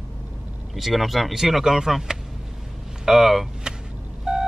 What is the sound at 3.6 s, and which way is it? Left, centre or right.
Vehicle, centre.